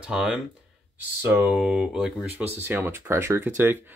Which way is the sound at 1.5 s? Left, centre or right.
Centre.